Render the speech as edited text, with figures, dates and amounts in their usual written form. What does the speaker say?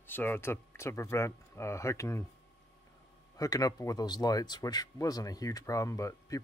So to prevent hooking up with those lights, which wasn't a huge problem, but people